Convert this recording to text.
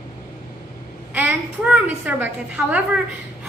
And poor Mr. Bucket, however,